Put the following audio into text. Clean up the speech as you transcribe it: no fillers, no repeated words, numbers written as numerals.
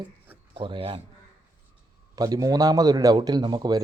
കുറയാൻ. 13-ാമതൊരു ഡൗട്ടിൽ നമുക്ക് വരുന്നത്.